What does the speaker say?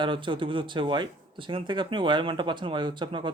আর হচ্ছে অতিভুজ হচ্ছে ওয়াই। তো সেখান থেকে আপনি ওয়াইয়ের মানটা পাচ্ছেন, ওয়াই হচ্ছে আপনার কত?